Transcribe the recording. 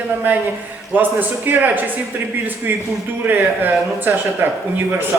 На мені. Власне, сокира часів трипільської культури, ну це ще так, універсально.